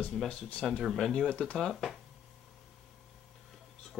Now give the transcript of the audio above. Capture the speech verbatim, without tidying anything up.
Message Center menu at the top.